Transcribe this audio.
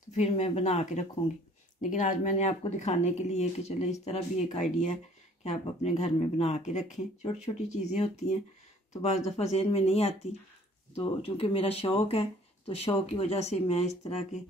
तो फिर मैं बना के रखूँगी। लेकिन आज मैंने आपको दिखाने के लिए कि चले इस तरह भी एक आइडिया है कि आप अपने घर में बना के रखें। छोटी छोटी चीज़ें होती हैं तो बाज़ दफ़ा ज़हन में नहीं आती, तो चूँकि मेरा शौक़ है तो शौक़ की वजह से मैं इस तरह के।